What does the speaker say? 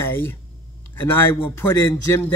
And I will put in Jim.